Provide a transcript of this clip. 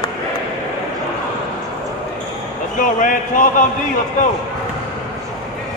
Let's go, Red. Talk on D. Let's go.